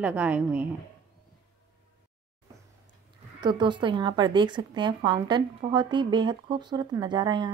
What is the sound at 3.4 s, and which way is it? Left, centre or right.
A woman's voice, centre.